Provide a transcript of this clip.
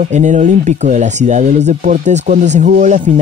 En el Olímpico de la Ciudad de los Deportes cuando se jugó la final.